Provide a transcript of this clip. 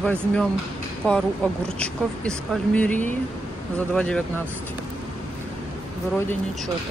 Возьмем пару огурчиков из Альмерии за 2,19. Вроде ничего.